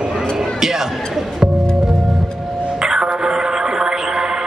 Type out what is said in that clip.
Yeah.